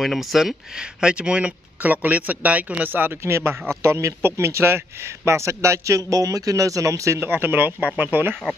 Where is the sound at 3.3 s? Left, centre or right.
Right.